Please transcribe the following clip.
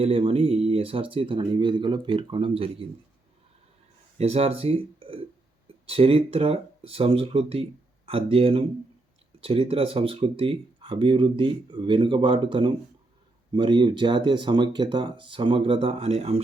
చేయలేమని ఎస్ఆర్సి తన నివేదికలో పేర్కొనడం జరిగింది. ఎస్ఆర్సి చరిత్ర సంస్కృతి అధ్యయనం, చరిత్ర సంస్కృతి అభివృద్ధి, వెనుకబాటుతనం మరియు జాతీయ సమైక్యత సమగ్రత అనే అంశాలు.